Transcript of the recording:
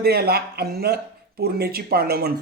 याला अन्नपूर्णेची पानं म्हणतात.